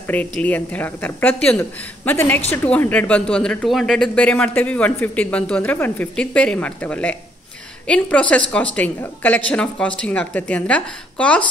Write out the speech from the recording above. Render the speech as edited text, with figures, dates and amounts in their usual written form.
Separately ಅಂತ ಹೇಳಾಕ್ತಾರೆ ಪ್ರತಿಯೊಂದು. ಮತ್ತು ನೆಕ್ಸ್ಟ್ 200 ಬಂತು ಅಂದ್ರೆ 200 ಬೇರೆ ಮಾಡ್ತೇವೆ, 150 ಬಂತು ಅಂದ್ರೆ 150 ಬೇರೆ ಮಾಡ್ತೇವಲ್ಲೇ. In process costing, collection of costing ಆಗ್ತೈತಿ ಅಂದ್ರೆ ಕಾಸ್ಟ್.